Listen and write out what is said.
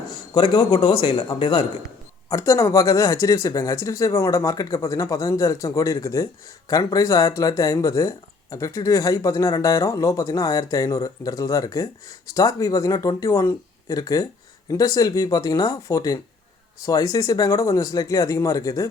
குறைக்கவோ கூட்டவோ செய்யலை, அப்படியே தான் இருக்குது. அடுத்து நம்ம பார்க்கறது HDFC bank. HDFC பேங்கோட மார்க்கெட் கேப் பார்த்தீங்கன்னா 15 லட்சம் கோடி இருக்குது. Current price 1950. 52 high பார்த்தீங்கன்னா 2000, லோ பார்த்தீங்கன்னா 1500 இந்த இடத்துல தான் இருக்குது. ஸ்டாக் பி பார்த்தீங்கன்னா 21 இருக்குது. இண்டஸ்ட்ரியல் பி பார்த்தீங்கன்னா 14. ஸோ ஐசிஐசிஐ பேங்கோட கொஞ்சம் ஸ்லைட்லி அதிகமாக இருக்குது.